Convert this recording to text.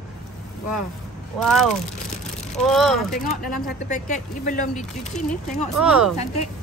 Wah. Wow. Oh. Tengok dalam satu paket ni belum dicuci ni. Tengok semua cantik.